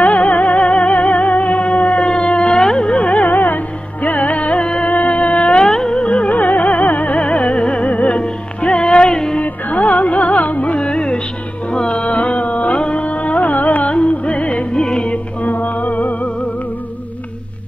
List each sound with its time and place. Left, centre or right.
0.0 s music: left
3.1 s music: left
5.6 s music: centre
5.9 s music: left
7.2 s music: left
9.4 s music: left
10.9 s music: left
13.9 s music: left
14.8 s music: centre
15.4 s music: left